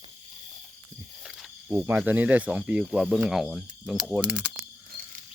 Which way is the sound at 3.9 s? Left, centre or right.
Centre.